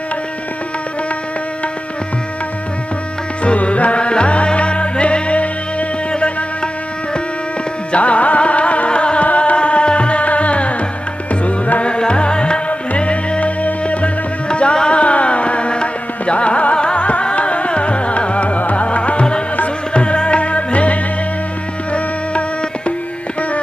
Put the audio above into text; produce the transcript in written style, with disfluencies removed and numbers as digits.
सुरलय भेद जान, सुरलय भेद जान, जान सुरलय भेद।